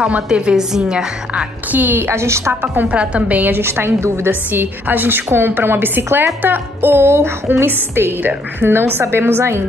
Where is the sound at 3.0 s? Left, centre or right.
Centre; by 4.4 s right.